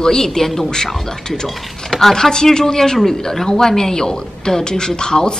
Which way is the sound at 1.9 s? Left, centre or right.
Centre.